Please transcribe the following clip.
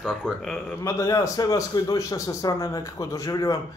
Tako je. Mada ja sve vas koji dođete sa strane nekako doživljavam.